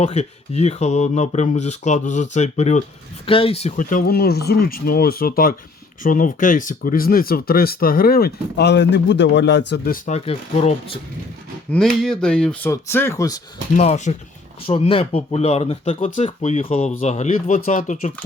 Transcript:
Трохи їхало напряму зі складу за цей період в кейсі, хоча воно ж зручно ось отак, що воно в кейсику. Різниця в 300 гривень, але не буде валятися десь так, як в коробці. Не їде і все. Цих ось наших, що не популярних, так оцих поїхало взагалі двадцяточок.